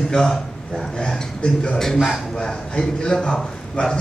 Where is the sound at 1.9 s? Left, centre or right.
Centre.